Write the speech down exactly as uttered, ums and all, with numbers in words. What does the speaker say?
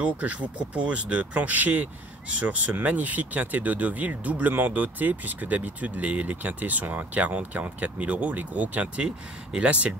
Que je vous propose de plancher sur ce magnifique quintet de Deauville, doublement doté, puisque d'habitude les, les quintets sont à quarante à quarante-quatre mille euros, les gros quintets. Et là, c'est le